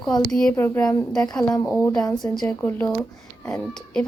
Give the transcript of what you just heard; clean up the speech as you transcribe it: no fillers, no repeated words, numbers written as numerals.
Call দিয়ে programme দেখালাম, ও dance enjoy করলো। অ্যান্ড।